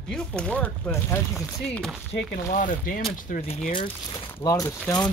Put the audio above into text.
Beautiful work, but as you can see, it's taken a lot of damage through the years. A lot of the stones.